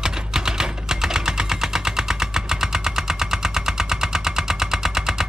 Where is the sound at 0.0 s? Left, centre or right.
Centre.